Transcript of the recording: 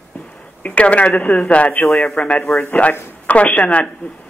Governor, this is Julia Brim-Edwards. A question that